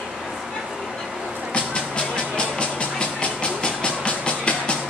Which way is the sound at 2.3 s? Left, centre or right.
Left.